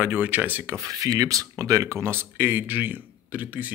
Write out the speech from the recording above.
Радиочасиков Philips. Моделька у нас AG3000.